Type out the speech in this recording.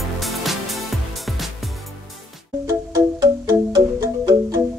(no speech)